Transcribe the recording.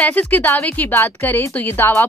message के दावे की बात करें तो ये दावा